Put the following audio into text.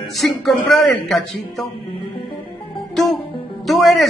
Sin comprar el cachito. Tú eres.